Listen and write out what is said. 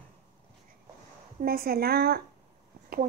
Mesela.